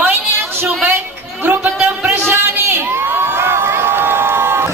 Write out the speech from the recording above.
Бойният човек, групата Брежани!